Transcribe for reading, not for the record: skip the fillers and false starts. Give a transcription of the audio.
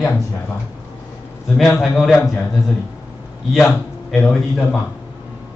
亮起来吧。怎么样才能够亮起来？在这里一样 LED 灯嘛。